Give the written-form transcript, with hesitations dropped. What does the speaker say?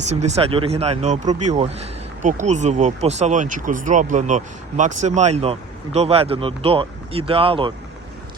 70 оригінального пробігу. По кузову, по салончику зроблено максимально доведено до ідеалу.